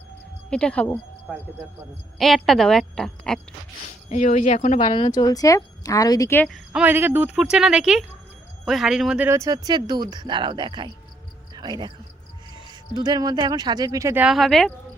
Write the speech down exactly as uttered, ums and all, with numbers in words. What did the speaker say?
এটা খাবো। এই একটা দাও, একটা একটা। এই যে ওই যে এখনো বানানো চলছে। আর ওইদিকে আমার ওইদিকে দুধ ফুটছে না দেখি, ওই হাঁড়ির মধ্যে রয়েছে হচ্ছে দুধ, দাঁড়াও দেখাই। ওই দেখো দুধের মধ্যে এখন সাজের পিঠে দেওয়া হবে।